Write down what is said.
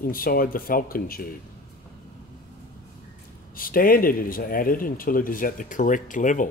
Inside the Falcon tube. Standard is added until it is at the correct level.